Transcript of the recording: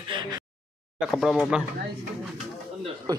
કપડા બપડા.